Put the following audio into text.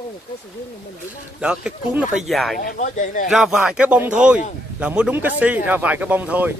Đó, cái cuốn nó phải dài nè. Ra vài cái bông thôi là mới đúng cái si, ra vài cái bông thôi.